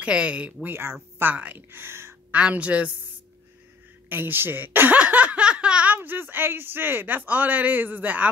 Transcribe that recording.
Okay. We are fine. I'm just ain't shit. I'm just ain't shit. That's all that is, is that.